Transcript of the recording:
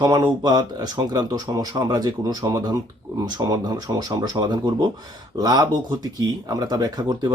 সমানুপাত সংক্রান্ত সমস্যা আমরা যে কোনো সমস্যা আমরা সমাধান করব। লাভ ও ক্ষতি কি আমরা তা ব্যাখ্যা করতে।